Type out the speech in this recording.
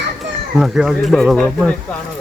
Lake agi baba baba.